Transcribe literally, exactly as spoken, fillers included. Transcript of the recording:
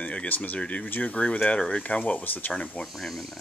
Against Missouri. Would you agree with that, or kind of what was the turning point for him in that?